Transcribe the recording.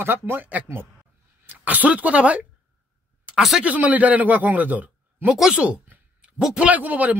কথাত মই একমত। আচৰিত কথা ভাই, আছে কিছুমান লিডাৰ এনেকুৱা কংগ্ৰেছৰ। মই কৈছোঁ, বুক ফুলাই ক'ব পাৰিম।